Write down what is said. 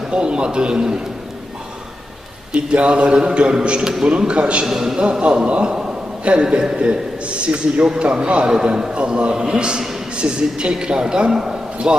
Olmadığını iddialarını görmüştük. Bunun karşılığında Allah elbette sizi yoktan var eden Allah'ınız sizi tekrardan var.